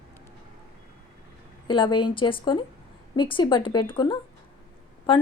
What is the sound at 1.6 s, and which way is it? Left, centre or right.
A woman's voice, centre.